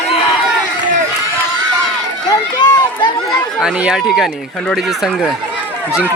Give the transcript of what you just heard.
आणि या ठिकाणी खंडवाडीचे संघ जिंकले.